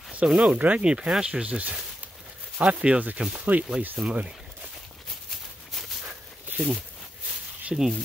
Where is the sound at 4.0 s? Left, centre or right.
Centre.